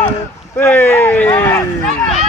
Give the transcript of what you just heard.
Hey.